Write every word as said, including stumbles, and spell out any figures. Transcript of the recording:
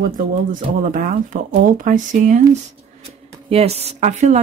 What the world is all about for all Pisceans. Yes, I feel like.